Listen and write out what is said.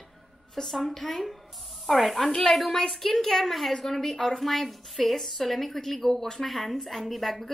For some time. Alright, until I do my skincare, my hair is going to be out of my face. So let me quickly go wash my hands and be back because